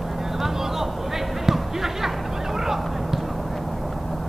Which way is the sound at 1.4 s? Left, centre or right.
Centre.